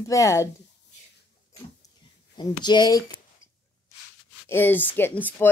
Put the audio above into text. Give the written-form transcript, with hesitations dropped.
Bed. And Jake is getting spoiled.